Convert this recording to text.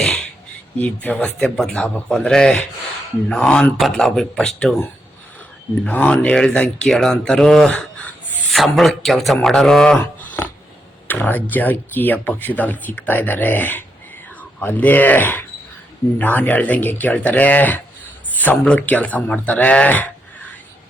ಈ ವ್ಯವಸ್ಥೆ ಬದಲಾಗಬೇಕು ಅಂದರೆ ನಾನು ಬದಲಾಗಬೇಕು ಫಸ್ಟು. ನಾನು ಹೇಳ್ದಂಗೆ ಕೇಳೋ ಅಂತಾರು, ಸಂಬಳಕ್ಕೆ ಕೆಲಸ ಮಾಡೋರು ರಾಜಕೀಯ ಪಕ್ಷದಲ್ಲಿ ಸಿಗ್ತಾ ಇದ್ದಾರೆ. ಅಲ್ಲಿ ನಾನು ಹೇಳ್ದಂಗೆ ಕೇಳ್ತಾರೆ, ಸಂಬಳಕ್ಕೆ ಕೆಲಸ ಮಾಡ್ತಾರೆ.